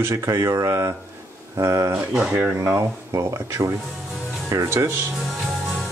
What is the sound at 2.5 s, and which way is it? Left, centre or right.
Speech, right.